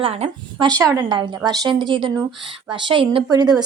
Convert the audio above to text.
വർഷ അവിടെ ഉണ്ടാവില്ല. വർഷ എന്ത് ചെയ്തിരുന്നു? വർഷ ഇന്നിപ്പോൾ ഒരു ദിവസം.